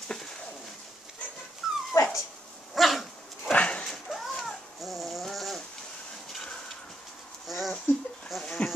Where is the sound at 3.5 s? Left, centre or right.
Left.